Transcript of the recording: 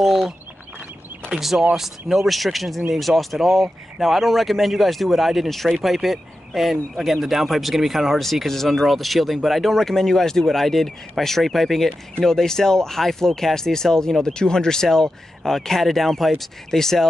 Full exhaust, no restrictions in the exhaust at all. Now, I don't recommend you guys do what I did and straight pipe it. And again, the downpipe is going to be kind of hard to see because it's under all the shielding, but I don't recommend you guys do what I did by straight piping it. You know, they sell high flow cats. They sell, you know, the 200 cell catted downpipes. They sell